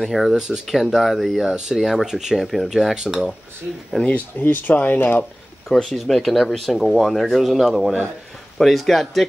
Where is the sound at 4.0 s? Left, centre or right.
Left.